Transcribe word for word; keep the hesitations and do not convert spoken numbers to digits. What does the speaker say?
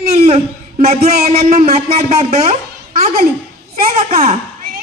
ಇಲ್ಲಿ ಮಧ್ಯೆ ಏನನ್ನು ಮಾತನಾಡಬಾರ್ದು. ಆಗಲಿ. ಸೇವಕ.